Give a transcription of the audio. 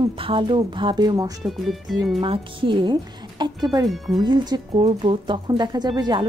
ভালোভাবে মশলাগুলো দিয়ে মাখিয়ে একেবারে গ্রিল যে করব, তখন দেখা যাবে যে আলু।